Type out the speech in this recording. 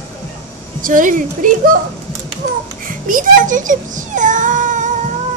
저를 그리고 꼭 믿어주십시오.